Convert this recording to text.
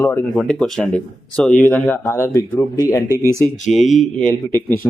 అడిగినటువంటి క్వశ్చన్ అండి. సో ఈ విధంగా RRB group D, NTPC, JE, ALP technician.